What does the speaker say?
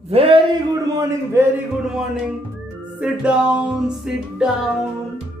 Very good morning, very good morning. Sit down, sit down.